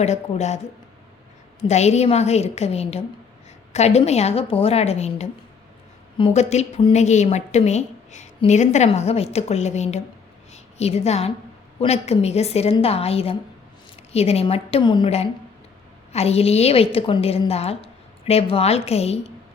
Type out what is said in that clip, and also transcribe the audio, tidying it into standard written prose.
படக்கூடாது. தைரியமாக இருக்க வேண்டும். கடுமையாக போராட வேண்டும். முகத்தில் புன்னகையை மட்டுமே நிரந்தரமாக வைத்துக்கொள்ள வேண்டும். இதுதான் உனக்கு மிக சிறந்த ஆயுதம். இதனை மட்டும் உன்னுடன் அருகிலேயே வைத்து கொண்டிருந்தால் உன்னுடைய வாழ்க்கை.